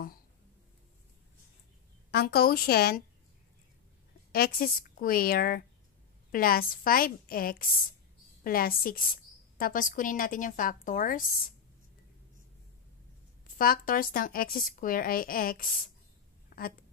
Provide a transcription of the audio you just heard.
Ang quotient, x square plus 5x plus 6. Tapos kunin natin yung factors. Factors ng x square ay x at